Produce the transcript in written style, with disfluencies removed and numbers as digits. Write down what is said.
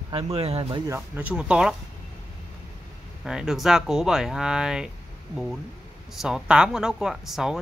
20 hay mấy gì đó, nói chung là to lắm. Đấy, được gia cố bởi 2, 4, 6, 8 con ốc các bạn, 6.